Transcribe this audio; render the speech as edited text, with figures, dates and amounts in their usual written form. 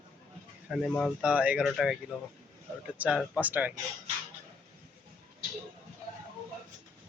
এখানে মালটা 11 টাকা কিলো, আর ওটা 4-5 টাকা কিলো।